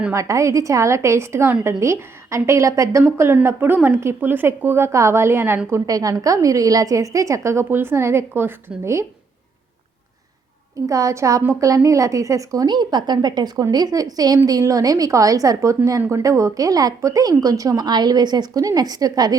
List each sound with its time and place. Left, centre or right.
0.1 s a woman's voice: right
3.4 s a woman's voice: right
5.8 s a woman's voice: right
10.8 s a woman's voice: right
12.6 s a woman's voice: right